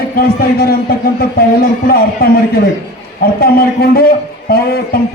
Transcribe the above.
ಕಳಿಸ್ತಾ ಇದ್ದಾರೆ ಅಂತಕ್ಕಂಥ ತಾವೆಲ್ಲರೂ ಕೂಡ ಅರ್ಥ ಮಾಡ್ಕೋಬೇಕು. ಅರ್ಥ ಮಾಡಿಕೊಂಡು ತಾವು ತಮ್ಮ.